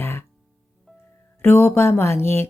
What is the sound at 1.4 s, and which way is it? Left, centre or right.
Speech, left.